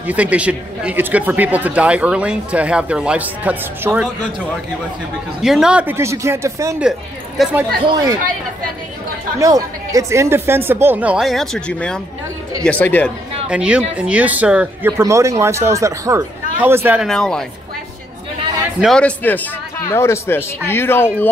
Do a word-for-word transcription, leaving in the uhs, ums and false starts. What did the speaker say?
You think they should, it's good for people to die early, to have their lives cut short? I'm not going to argue with you because... You're not, because you can't defend it. That's my point. No, it's indefensible. No, I answered you, ma'am. No, you didn't. Yes, I did. And you, and you, sir, you're promoting lifestyles that hurt. How is that an ally? Notice this. Notice this. You don't want.